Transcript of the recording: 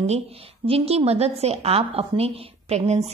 जिनकी मदद से आप अपने प्रेगनेंसी।